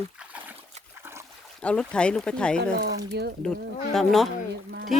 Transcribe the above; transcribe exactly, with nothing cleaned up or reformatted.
เอารถไถลงไปไถเลย ที่ก็ลองเยอะ ดุด ตามเนาะ เยอะมาก ที่